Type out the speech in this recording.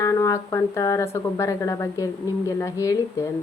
ನಾನು ಹಾಕುವಂಥ ರಸಗೊಬ್ಬರಗಳ ಬಗ್ಗೆ ನಿಮಗೆಲ್ಲ ಹೇಳಿದ್ದೆ.